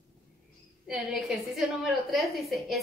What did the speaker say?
El ejercicio número 3 dice,